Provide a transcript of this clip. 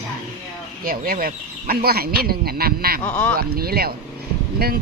แก้วแวบๆมันบ่ให้มีหนึ่งอ่ะน้ำ อ๋อ ท่วมนี้แล้วหนึ่ง